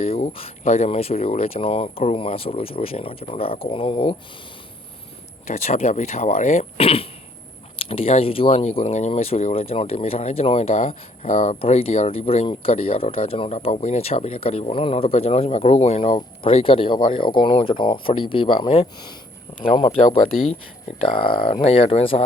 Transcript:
တွေကိုလိုက်တဲ့မိတ်ဆွေတွေကိုလည်းကျွန်တော် group မှာဆိုလို့ရှိရင်တော့ကျွန်တော်ဒါအကုန်လုံးကိုဒါချပြပေးထားပါတယ်ဒီက YouTube ကညီကိုငယ်ချင်းမိတ်ဆွေတွေကိုလည်းကျွန်တော်တင်ပေးထားတယ်ကျွန်တော်ရဲ့ဒါအာ break တွေကတော့ဒီ break ကတ်တွေကတော့ဒါကျွန်တော်ဒါပေါက်ပေးနဲ့ချပေးတဲ့ကတ်တွေပေါ့နော်နောက်တစ်ပတ်ကျွန်တော်ဒီမှာ group ဝင်တော့ break ကတ်တွေရောပါတယ်အကုန်လုံးကိုကျွန်တော် free ပေးပါမယ်နော်မပြောက်ပတ်တီဒါ2ရက်တွင်းစား။